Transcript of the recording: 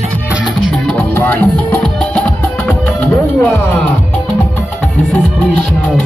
Online. Yawwa! This is Precious.